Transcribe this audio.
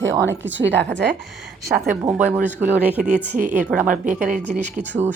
অনেক কিছুই রাখা যায়। সাথে বোম্বাই মরিচগুলো রেখে দিয়েছি। এরপর আমার বেকারির জিনিস কিছু।